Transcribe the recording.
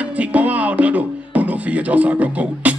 Thing mi want unu do. Unu fi just a broke out.